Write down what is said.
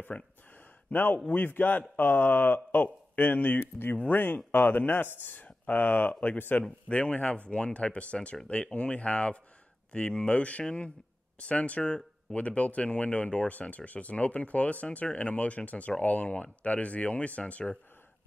Different. Now we've got, in the Ring, the Nest, like we said, they only have one type of sensor. They only have the motion sensor with the built-in window and door sensor. So it's an open close sensor and a motion sensor all in one. That is the only sensor.